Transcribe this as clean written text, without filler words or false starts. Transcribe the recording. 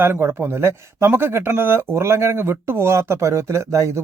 കുഴപ്പമൊന്നുമില്ലേ. നമുക്ക് കിട്ടേണ്ടത് ഉരുളൻകിഴങ്ങ് വിട്ടുപോകാത്ത പരുവത്തിൽ.